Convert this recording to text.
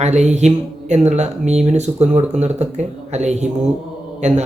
അലൈഹിം എന്നുള്ള മീമിന് സുക്കൂൻ കൊടുക്കുന്നിടത്തൊക്കെ അലൈഹിമു എന്ന.